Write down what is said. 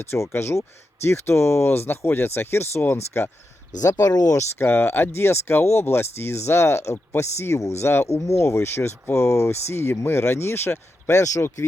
Цього кажу. Ті, хто знаходяться Херсонська, Запорозька, Одеська область, і за посіву, за умови, що посіємо ми раніше, 1 квітня.